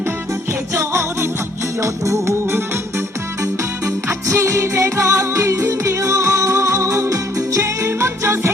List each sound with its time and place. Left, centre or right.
0.8 s music: right
4.3 s music: right